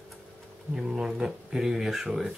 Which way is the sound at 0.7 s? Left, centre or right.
Centre.